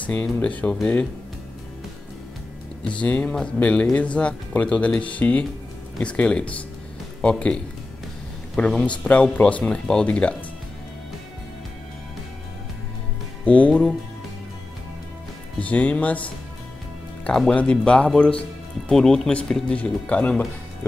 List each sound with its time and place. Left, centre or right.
0.0 s speech: centre
2.8 s speech: centre
13.5 s speech: centre
15.6 s speech: centre